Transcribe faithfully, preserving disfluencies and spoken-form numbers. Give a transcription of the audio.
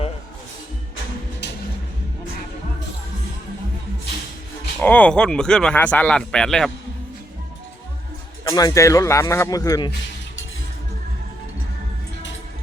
โอ้คนเมื่อคืนมาหาสารล้านแปดเลยครับ กำลังใจล้นหลามนะครับเมื่อคืน